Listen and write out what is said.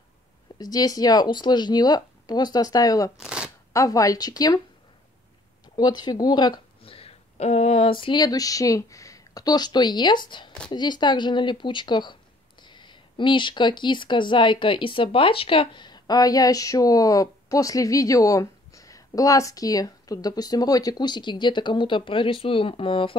Здесь я усложнила, просто оставила овальчики от фигурок. Следующий «Кто что ест». Здесь также на липучках мишка, киска, зайка и собачка. А я еще после видео глазки, тут, допустим, ротик, усики, где-то кому-то прорисую.